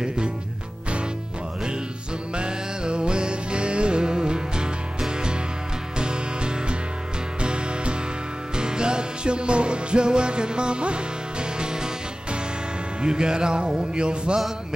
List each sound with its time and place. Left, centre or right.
2.3 s music: right
5.9 s music: right